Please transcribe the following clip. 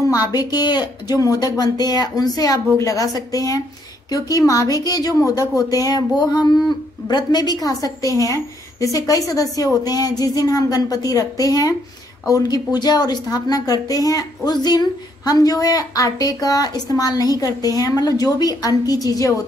मावे के जो मोदक बनते हैं उनसे आप भोग लगा सकते हैं, क्योंकि मावे के जो मोदक होते हैं वो हम व्रत में भी खा सकते हैं। जैसे कई सदस्य होते हैं, जिस दिन हम गणपति रखते हैं और उनकी पूजा और स्थापना करते हैं उस दिन हम जो है आटे का इस्तेमाल नहीं करते हैं, मतलब जो भी अन्न की चीजें होती।